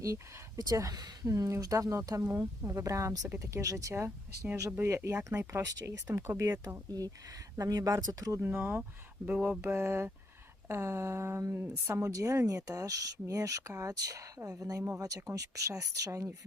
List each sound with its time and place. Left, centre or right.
0.0 s a woman's voice: right
7.5 s speech: right
8.4 s a woman's voice: right